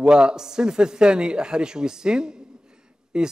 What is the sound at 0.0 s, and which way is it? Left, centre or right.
A man's voice, right.